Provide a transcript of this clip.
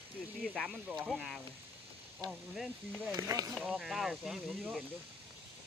ซื้อ 43 มันบ่ออกข้างหน้าเลย ออกเล่นตีไปเนาะ มันออก 944 เนาะ